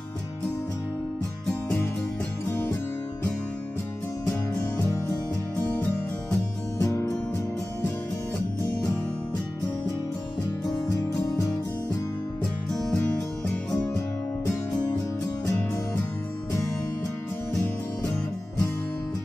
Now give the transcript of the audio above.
(no speech)